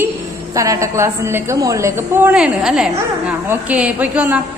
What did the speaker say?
Karate ക്ലാസ്സിലേക്ക് മുകളിലേക്ക് പോണേണ് അല്ലേ? ആ, ഓക്കെ, പോയിക്കോ എന്നാ.